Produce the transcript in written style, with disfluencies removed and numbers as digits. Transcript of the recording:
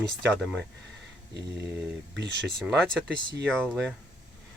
Місця, де ми і більше 17 сіяли.